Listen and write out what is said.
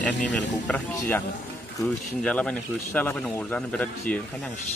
एनिमेलखौ बिराद गियो आङो, होसिनजालाबायनो होसोजालाबायनो अरजानो बिराद गियो, ओंखायनो आं।